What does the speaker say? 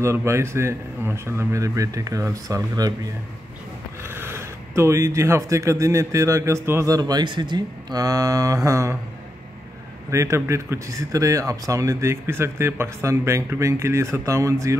2022 है। माशाल्लाह मेरे बेटे का सालगिरह भी है। तो ये जी हफ्ते का दिन है, 13 अगस्त 2022 है जी। हाँ, रेट अपडेट कुछ इसी तरह आप सामने देख भी सकते हैं। पाकिस्तान bank to bank के लिए 57 0।